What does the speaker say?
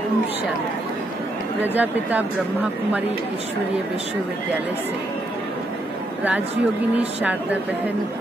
ओम शांति। प्रजापिता ब्रह्मा कुमारी ईश्वरीय विश्वविद्यालय से राजयोगिनी शारदा बहन।